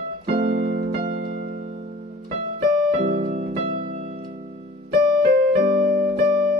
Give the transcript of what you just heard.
(no speech)